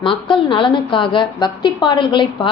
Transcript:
மக்கள் நலனுக்காக பக்தி பாடல்களை.